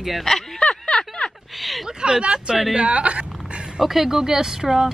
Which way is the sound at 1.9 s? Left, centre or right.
Right.